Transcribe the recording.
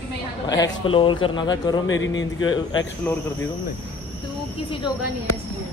Explore करना था, करो। मेरी नींद क्यों एक्सप्लोर कर दी तुमने? तू किसी जोगा नहीं है इसलिए।